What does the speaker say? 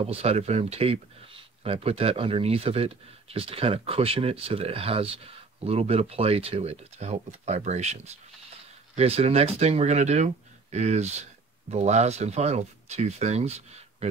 Double-sided foam tape, and I put that underneath of it just to kind of cushion it so that it has a little bit of play to it to help with vibrations. Okay, so the next thing we're going to do is the last and final two things. We're going